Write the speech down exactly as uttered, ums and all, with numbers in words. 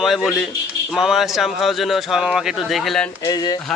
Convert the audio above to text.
মামাই বলি, মামা আসছে আম খাওয়ার জন্য, সবাই মামাকে একটু দেখে নেন। এই যে।